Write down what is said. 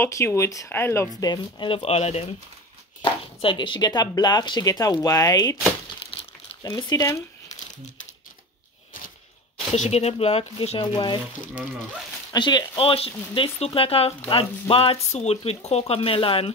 Cute. I love them. I love all of them. So she get a black, she get a white. Let me see them. So she get a black, get a white. No. And she get, oh, this look like a bath suit with Cocomelon.